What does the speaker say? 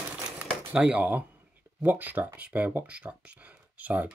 They are watch straps, spare watch straps. So